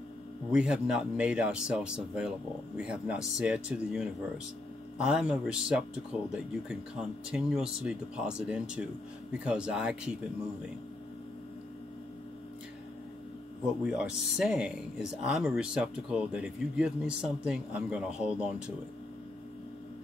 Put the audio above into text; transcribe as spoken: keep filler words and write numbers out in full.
We have not made ourselves available. We have not said to the universe, I'm a receptacle that you can continuously deposit into because I keep it moving. What we are saying is, I'm a receptacle that if you give me something, I'm gonna hold on to it.